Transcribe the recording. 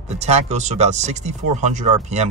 The tach goes to about 6,400 RPM.